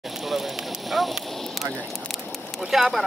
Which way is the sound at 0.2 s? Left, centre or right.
Centre.